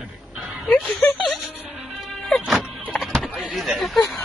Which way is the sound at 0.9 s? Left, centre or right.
Left.